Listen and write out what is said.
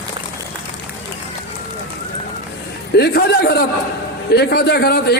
एखाद्या घरात.